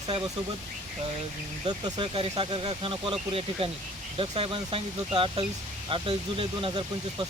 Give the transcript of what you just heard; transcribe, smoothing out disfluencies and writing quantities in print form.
साहेबासोबत दत्त सहकारी साखर कारखाना कोल्हापूर या ठिकाणी. डख साहेबांनी सांगितलं होतं 28 जुलै 2025पासून.